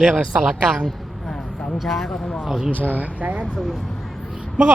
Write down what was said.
เรียกอะไรศาลากลาง เสาชิงช้ากทม เสาชิงช้า Giant Swing เมื่อก่อน